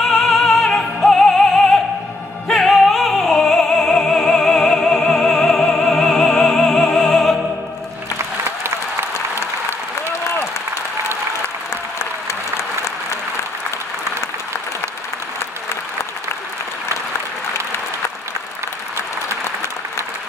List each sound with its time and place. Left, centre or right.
0.0 s music: centre
2.4 s music: centre
7.1 s opera: centre
8.2 s applause: right
12.0 s applause: left